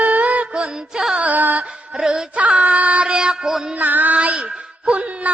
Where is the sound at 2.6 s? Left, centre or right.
Right.